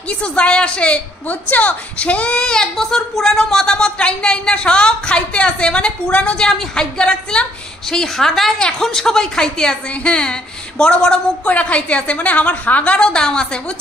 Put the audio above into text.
কিছু যায় আসে, বুঝছো? সেই এক বছর পুরানো মতামত টাইনা টাইনা সব খাইতে আছে। মানে পুরানো যে আমি হাইগা রাখছিলাম সেই হাগায় এখন সবাই খাইতে আছে। হ্যাঁ, বড় বড় মুখ কইরা খাইতে আছে, মানে আমার হাগারও দাম আছে, বুঝছো?